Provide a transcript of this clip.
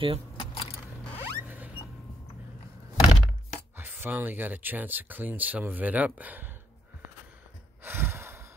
Here. I finally got a chance to clean some of it up.